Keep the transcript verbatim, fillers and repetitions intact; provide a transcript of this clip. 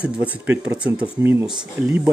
двадцать пять процентов минус, либо